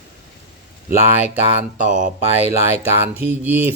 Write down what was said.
รายการต่อไปรายการที่